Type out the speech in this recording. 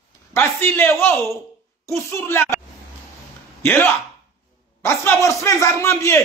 Basi leo, kusuru la. Yelewa. Basi pvapvo risipvendza rimwambiye.